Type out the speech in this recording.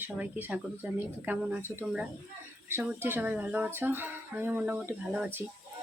সবাইকে স্বাগত জানাই। তো কেমন আছো তোমরা? আশা করছি সবাই ভালো আছো। আমি মোটামুটি ভালো আছি।